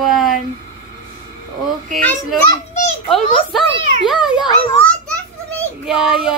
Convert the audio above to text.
One. Okay, I'm slowly. Definitely Almost done. Yeah. I'm definitely Yeah.